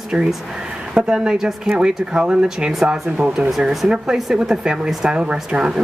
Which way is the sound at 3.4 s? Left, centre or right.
Centre.